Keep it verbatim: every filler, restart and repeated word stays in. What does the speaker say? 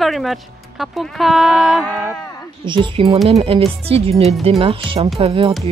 Very much. ขอบคุณค่ะ Je suis moi-même investie d'une démarche en faveur du.